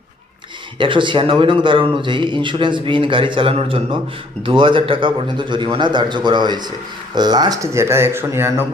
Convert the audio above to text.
196 নং ধারা অনুযায়ী ইন্স্যুরেন্সবিহীন গাড়ি চালানোর জন্য 2000 টাকা পর্যন্ত জরিমানা ধার্য করা হয়েছে। লাস্ট যেটা 199।